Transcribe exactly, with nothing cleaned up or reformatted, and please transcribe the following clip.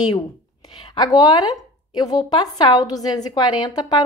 Agora, eu vou passar o duzentos e quarenta para